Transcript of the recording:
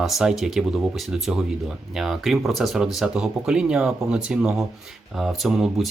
Сайті, яке буде в описі до цього відео. Крім процесора 10-го покоління повноцінного, в цьому ноутбуці.